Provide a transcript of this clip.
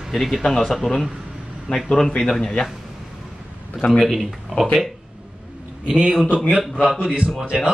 Jadi kita nggak usah naik turun fadernya ya. Tekan mute ini. Oke. Ini untuk mute berlaku di semua channel.